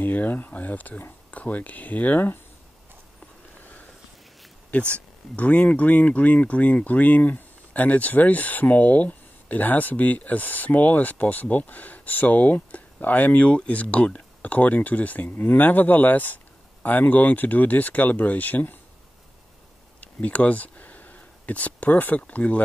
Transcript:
Here, I have to click here. It's green, green, green, green, green, and it's very small. It has to be as small as possible, so the IMU is good according to this thing. Nevertheless, I'm going to do this calibration because it's perfectly level.